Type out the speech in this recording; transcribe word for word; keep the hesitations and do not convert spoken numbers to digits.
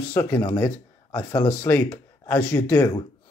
Sucking on it, I fell asleep, as you do.